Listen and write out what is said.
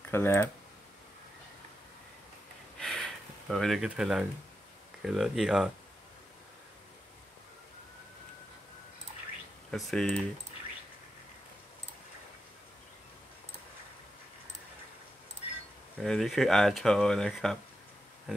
Collab เราไปดูกันถอยหลัง คือรถอีออก ซี อันนี้คืออาร์โชนะครับ